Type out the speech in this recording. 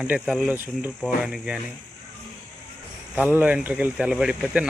అంటే తలలో సుండ్రు పోవడానికి కానీ, తలలో ఎంట్రుకలు తెల్లబడిపోతే.